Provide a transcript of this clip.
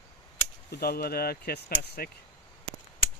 Bu dalları eğer kesmezsek.